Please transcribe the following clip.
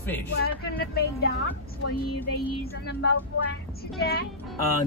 Fish. Welcome to McDonald's. Will you be using the mobile app today?